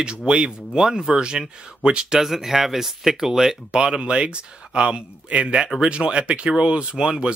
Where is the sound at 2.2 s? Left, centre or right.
Centre.